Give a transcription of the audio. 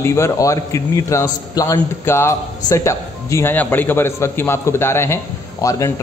Liver और kidney transplant का setup. जी हां, यहां बड़ी खबर इस वक्त की हम आपको बता रहे हैं। ऑर्गन।